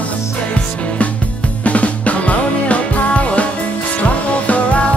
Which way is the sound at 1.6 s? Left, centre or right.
Left.